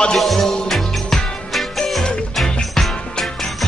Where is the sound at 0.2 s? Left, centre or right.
Centre.